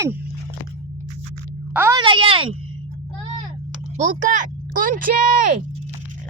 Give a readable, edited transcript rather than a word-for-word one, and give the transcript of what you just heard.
Oh, Lion! Buka kunci!